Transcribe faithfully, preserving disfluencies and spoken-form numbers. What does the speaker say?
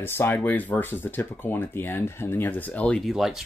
Sideways versus the typical one at the end. And then you have this L E D light